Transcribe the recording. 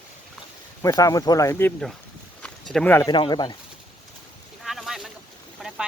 มืดฟ้ามืดฝนไหลบีบอยู่ สิได้เมือแล้วพี่น้องเอ้ยบัดนี้ สิพาหน่อไม้มันก็บ่ได้ไป